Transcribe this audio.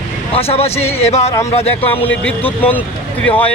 পাশাপাশি এবার আমরা দেখলাম উনি বিদ্যুৎ মন্ত্রী হয়।